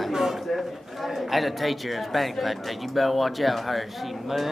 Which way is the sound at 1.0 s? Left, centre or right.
Centre.